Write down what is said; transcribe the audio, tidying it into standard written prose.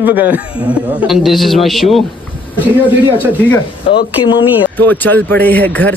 And this is my shoe. ठीक है, अच्छा ठीक है। Okay mummy. तो चल पड़े हैं घर।